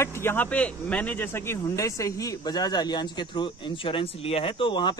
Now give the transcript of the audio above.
but यहाँ पे मैंने जैसा कि हुंडई से ही बजाज आलियांज के थ्रू इंश्योरेंस लिया है, तो वहां पे